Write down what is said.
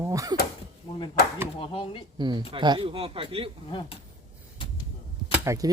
มันเป็นผักที่ห่อทองนี่ ผ้าขี้ริ้วห่อผ้าขี้ริ้ว ผ้าขี้